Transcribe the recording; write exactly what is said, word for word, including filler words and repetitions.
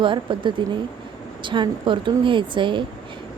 पद्धतीने छान परतून घ्यायचं आहे.